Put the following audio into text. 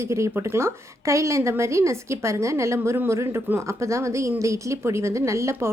கீரையை போட்டுக்கலாம். கையில் இந்த மாதிரி நசுக்கி பாருங்கள், நல்லா முறுமுறுன்னு இருக்கணும். அப்போ தான் வந்து இந்த இட்லி பொடி வந்து நல்ல.